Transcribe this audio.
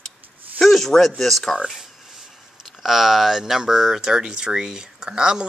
Who's read this card? Number 33, Carnomaly.